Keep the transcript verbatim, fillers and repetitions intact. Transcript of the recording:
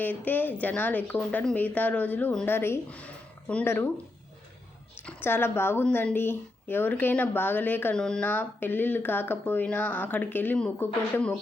అయితే జనాలు ఎక్కువ ఉంటారు, మిగతా రోజులు ఉండరు ఉండరు. చాలా బాగుందండి. ఎవరికైనా బాగలేకనున్నా, పెళ్ళిళ్ళు కాకపోయినా అక్కడికి వెళ్ళి మొక్కుకుంటే.